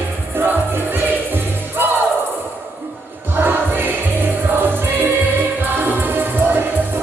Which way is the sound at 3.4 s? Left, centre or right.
Right.